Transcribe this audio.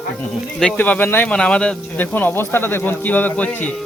দেখতে পাবেন নাই। মানে আমাদের দেখুন অবস্থাটা দেখুন কিভাবে করছি।